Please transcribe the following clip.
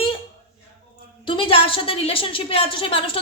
তুমি যার সাথে রিলেশনশিপে আছো সেই মানুষটা।